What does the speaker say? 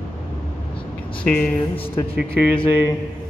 As you can see, it's the jacuzzi.